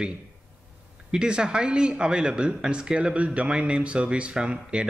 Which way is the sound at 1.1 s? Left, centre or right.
Centre.